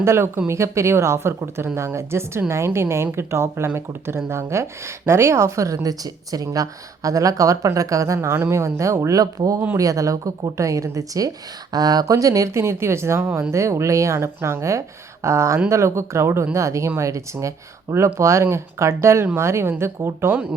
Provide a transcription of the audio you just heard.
அந்தளவுக்கு மிகப்பெரிய ஒரு ஆஃபர் கொடுத்துருந்தாங்க. ஜஸ்ட்டு 99க்கு டாப் எல்லாமே கொடுத்துருந்தாங்க. நிறைய ஆஃபர் இருந்துச்சு, சரிங்களா? அதெல்லாம் கவர் பண்ணுறதுக்காக தான் நானுமே வந்தேன். உள்ளே போக முடியாத அளவுக்கு கூட்டம் இருந்துச்சு. கொஞ்சம் நிறுத்தி நிறுத்தி வச்சு தான் வந்து உள்ளேயே அனுப்புனாங்க. அந்தளவுக்கு க்ரௌடு வந்து அதிகமாகிடுச்சுங்க. உள்ளே பாருங்கள், கடல் மாதிரி வந்து கூட்டம்.